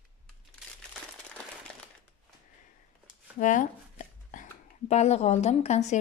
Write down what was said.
Va baliq oldim.